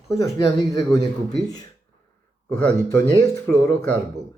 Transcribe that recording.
Chociaż miałem nigdy go nie kupić. Kochani, to nie jest fluorokarbon.